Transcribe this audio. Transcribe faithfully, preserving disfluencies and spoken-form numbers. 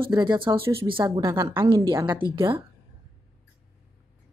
Derajat Celcius bisa gunakan angin di angka tiga.